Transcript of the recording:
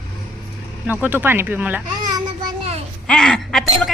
नको तू पाणी पिऊ मला. हा, आता तुला.